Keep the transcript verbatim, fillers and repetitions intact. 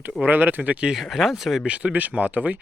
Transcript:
У Royal Red він такий глянцевий, більш, тут більш матовий.